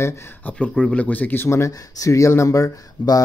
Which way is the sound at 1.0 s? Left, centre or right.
Left.